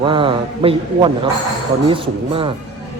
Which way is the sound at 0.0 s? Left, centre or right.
Centre.